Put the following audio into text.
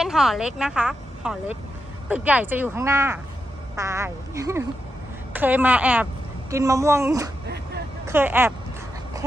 เป็นหอเล็กนะคะ หอเล็ก ตึกใหญ่จะอยู่ข้างหน้า ตาย เคยมาแอบกินมะม่วง เคยแอบ